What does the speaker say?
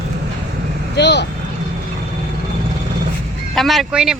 જો. તમારે કોઈને.